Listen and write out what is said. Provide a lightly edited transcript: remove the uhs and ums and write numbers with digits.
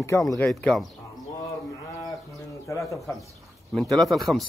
كام لغاية كام؟ اعمار معاك من 3 ل 5. من 3 ل 5.